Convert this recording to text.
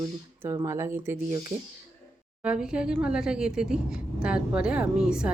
তো মালা গেঁথে দিই ওকে। বাবিকে আগে মালাটা গেঁথে দিই, তারপরে আমি।